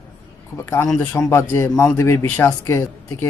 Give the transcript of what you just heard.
খুব একটা আনন্দের সংবাদ যে মালদ্বীপের ভিসা আজকে থেকে।